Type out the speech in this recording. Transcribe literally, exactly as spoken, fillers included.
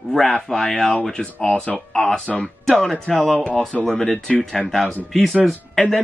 Raphael, which is also awesome. Donatello, also limited to ten thousand pieces. And then